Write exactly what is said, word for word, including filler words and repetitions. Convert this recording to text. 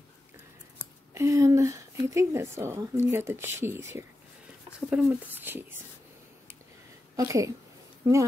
And I think that's all. And you got the cheese here. So put them with this cheese. Okay, now.